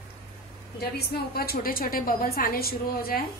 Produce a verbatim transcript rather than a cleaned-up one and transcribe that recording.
जब इसमें ऊपर छोटे छोटे बबल्स आने शुरू हो जाए।